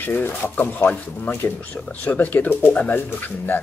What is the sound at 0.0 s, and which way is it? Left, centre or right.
Speech, left.